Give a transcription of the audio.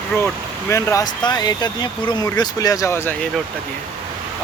Road, main রাস্তা, এটা দিয়ে পুরো মুরগেশপুলিয়া যাওয়া যায় এই রোডটা দিয়ে।